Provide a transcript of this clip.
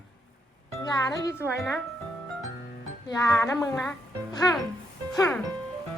อย่านะอีสวยนะ อย่านะมึงนะ